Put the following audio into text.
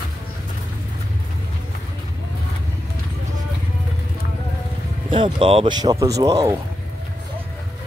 Yeah, barber shop as well.